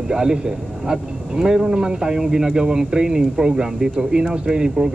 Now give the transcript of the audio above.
Alis eh. At mayroon naman tayong ginagawang training program dito, in-house training program.